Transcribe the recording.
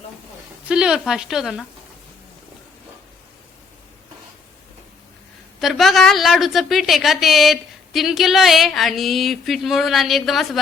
चुलीवर फास्ट होतं ना. तर बघा, लाडूचं पीठ आहे का ते 3 किलो आहे आणि पीठ मळून आणि एकदम असं.